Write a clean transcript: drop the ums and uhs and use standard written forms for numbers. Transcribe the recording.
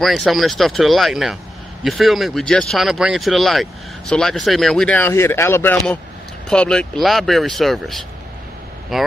Bring some of this stuff to the light now. You feel me? We just trying to bring it to the light. So like I say, man, we down here at Alabama Public Library Service. All